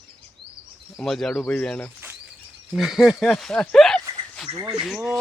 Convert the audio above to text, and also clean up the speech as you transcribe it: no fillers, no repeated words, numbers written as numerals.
અમારા જાડુભાઈ વેણ. જુઓ જુઓ.